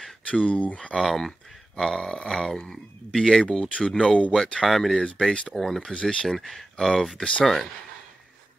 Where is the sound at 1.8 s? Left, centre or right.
Centre.